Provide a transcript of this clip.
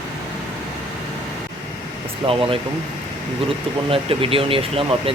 আসসালামু আলাইকুম। গুরুত্বপূর্ণ একটা ভিডিও নিয়ে আসলাম। আপনি।